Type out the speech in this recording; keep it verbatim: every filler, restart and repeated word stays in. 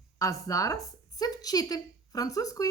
А зараз це вчитель французької.